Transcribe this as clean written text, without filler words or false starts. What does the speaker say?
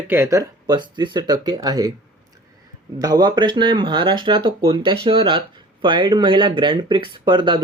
आहे? तर 35% आहे. 10वा प्रश्न आहे, महाराष्ट्रात कोणत्या शहरात फाईड महिला ग्रँड प्रिक्स स्पर्धा